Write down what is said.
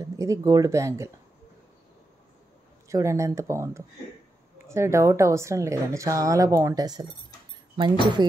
ఇది gold bangle చూడండి ఎంత బాగుందో. అసలు డౌట్ అవసరం లేదండి, చాలా బాగుంటాయి అసలు. మంచి.